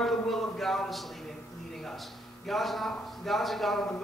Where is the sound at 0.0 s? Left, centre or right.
Centre.